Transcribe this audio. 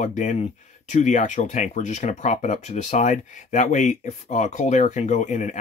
Plugged in to the actual tank. We're just going to prop it up to the side. That way, if cold air can go in and